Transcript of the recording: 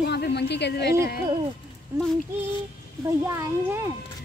वहाँ पे मंकी कैसे बैठा है? मंकी भैया आए हैं।